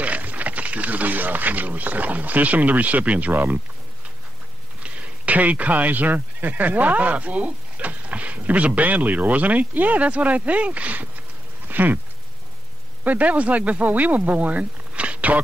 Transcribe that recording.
These are some of the recipients. Here's some of the recipients, Robin. Kay Kyser. What? He was a band leader, wasn't he? Yeah, that's what I think. But that was like before we were born. Talk.